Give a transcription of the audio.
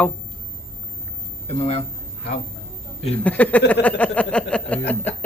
Im không em? Không. Im. Im.